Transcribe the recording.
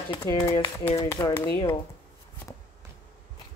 Sagittarius, Aries, or Leo.